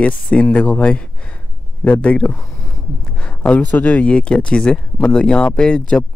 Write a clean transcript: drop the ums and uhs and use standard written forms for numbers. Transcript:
ये सीन देखो भाई, इधर देख रहे हो, अब सोचो ये क्या चीज़ है। मतलब यहाँ पे जब